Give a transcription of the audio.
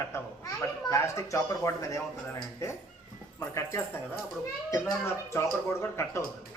Cut అవ్వవు. But plastic chopper board మీద ఏమవుతుంది అని అంటే మనం కట్ చేస్తాం కదా, అప్పుడు కింద ఉన్న చాపర్ బోర్డు కూడా కట్ అవుతుంది.